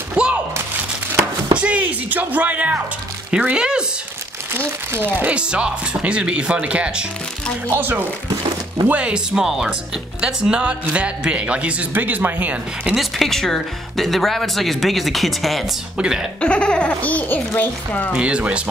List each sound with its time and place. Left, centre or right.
0.1 s a sound: centre
1.6 s speech: centre
4.6 s speech: right
7.7 s speech: right
8.8 s speech: centre
12.9 s speech: centre
16.3 s speech: centre
18.1 s speech: centre